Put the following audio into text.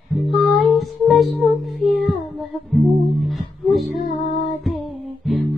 عايش مجنون فيها مهبول مش عادي.